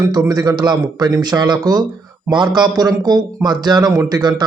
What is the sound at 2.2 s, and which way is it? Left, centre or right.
A man's voice, right.